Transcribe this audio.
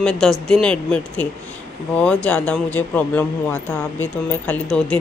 मैं 10 दिन एडमिट थी, बहुत ज़्यादा मुझे प्रॉब्लम हुआ था। अभी तो मैं खाली 2 दिन।